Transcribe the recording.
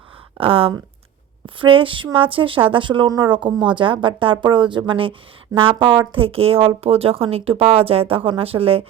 Fresh মাছের স্বাদ আসলে অন্যরকম মজা, বাট তারপরেও মানে না পাওয়ার থেকে অল্প যখন একটু পাওয়া যায় তখন আসলে।